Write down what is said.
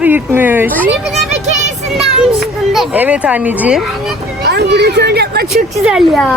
Büyükmüş. Anne, bir de bir keresinde almıştın değil mi? Evet anneciğim. Ay, buradaki oyuncaklar çok güzel ya.